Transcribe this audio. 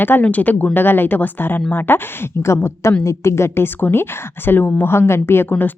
వెనకాల నుంచి అయితే గుండగాళ్ళు అయితే వస్తారనమాట. ఇంకా మొత్తం నెత్తికి గట్టేసుకొని అసలు మొహం కనిపించకుండా.